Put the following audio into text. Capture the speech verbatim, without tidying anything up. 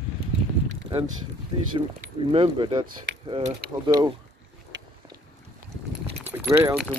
And please remember that uh, although a greyhound and